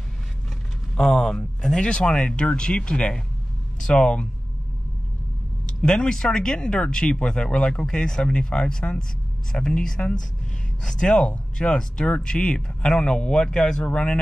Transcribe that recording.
And they just wanted it dirt cheap today. So then we started getting dirt cheap with it. We're like, okay, 75 cents, 70 cents, still just dirt cheap. I don't know what guys were running.